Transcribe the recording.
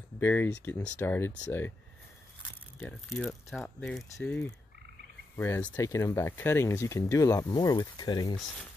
Berries getting started, so got a few up top there too. Whereas taking them by cuttings, you can do a lot more with cuttings.